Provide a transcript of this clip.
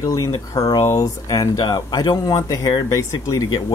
The curls, and I don't want the hair basically to get